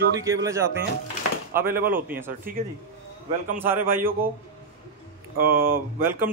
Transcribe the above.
जो भी केबलें चाहते हैं अवेलेबल होती हैं सर। ठीक है जी, welcome सारे भाइयों को, welcome.